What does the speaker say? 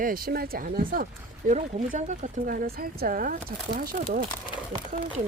심하지 않아서 이런 고무장갑 같은 거 하나 살짝 잡고 하셔도 크게.